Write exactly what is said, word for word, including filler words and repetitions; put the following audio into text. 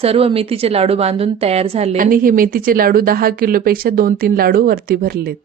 सर्व मेथीचे लाडू बांधून तयार झाले आणि हे मेथीचे लाडू दहा किलोपेक्षा दोन तीन लाडू वरती भरलेत.